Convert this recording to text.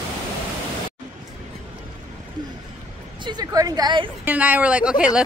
She's recording, guys. And I were like, okay, let's.